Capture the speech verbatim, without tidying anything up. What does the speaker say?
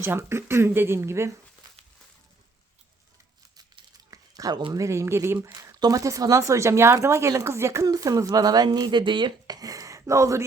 Dediğim gibi kargomu vereyim geleyim. Domates falan soyacağım. Yardıma gelin kız, yakın mısınız bana? Ben Niğde'deyim. Ne olur.